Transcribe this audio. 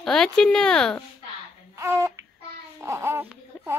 O Chunu.